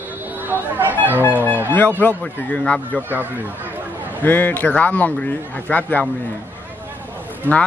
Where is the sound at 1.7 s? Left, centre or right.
Left.